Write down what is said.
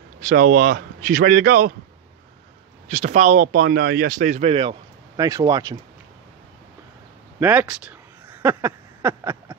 So she's ready to go. Just to follow up on yesterday's video. Thanks for watching. Next.